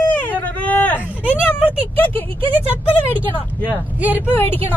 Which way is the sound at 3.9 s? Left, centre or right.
Right.